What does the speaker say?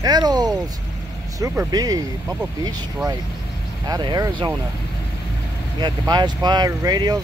Pedals, Superbee, Bumblebee Stripe, out of Arizona. We got the Bias Pie radios.